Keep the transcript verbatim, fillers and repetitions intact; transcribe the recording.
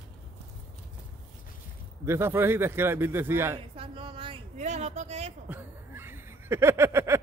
De esas florecitas que la Bill decía. Ay, esas no, mami. Mira, no toque eso.